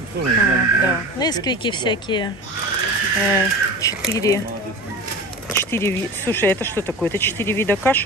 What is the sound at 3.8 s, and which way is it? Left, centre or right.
Speech, centre.